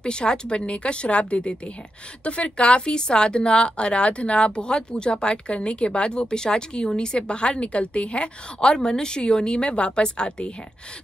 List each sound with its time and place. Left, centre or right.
0.0 s speech: left